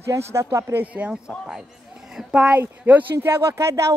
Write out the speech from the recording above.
Diante da tua presença, Pai. Pai, eu te entrego a cada